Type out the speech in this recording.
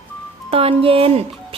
ตอนเย็น